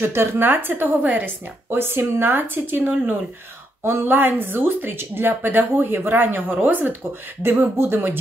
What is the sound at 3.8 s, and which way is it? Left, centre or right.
Speech, right.